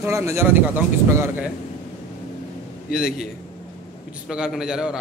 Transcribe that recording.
थोड़ा नज़ारा दिखाता हूँ किस प्रकार का है। ये देखिए कुछ इस प्रकार का नज़ारा है। और।